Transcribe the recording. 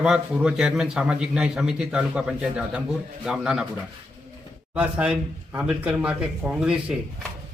પૂર્વ ચેરમેન, સામાજિક ન્યાય સમિતિ, તાલુકા પંચાયત રાધનપુર, ગામ નાનાપુરા. બાબા સાહેબ આંબેડકર માટે કોંગ્રેસે.